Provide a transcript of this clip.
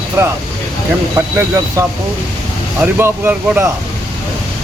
Fertiliser shop Haribabu గారు కూడా.